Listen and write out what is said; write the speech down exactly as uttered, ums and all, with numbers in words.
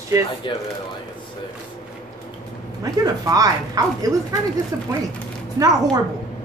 Just I give it like a six. I give it a five. How it was kind of disappointing. It's not horrible.